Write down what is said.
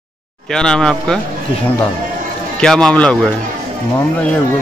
क्या नाम है आपका? किशन लाल। क्या मामला हुआ है? मामला ये हुआ।